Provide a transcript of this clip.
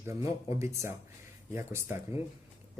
Давно обіцяв. Якось так. Ну,